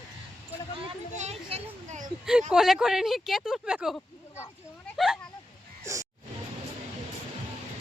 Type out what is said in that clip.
কোলে করে নিয়ে কে তুলবে গো?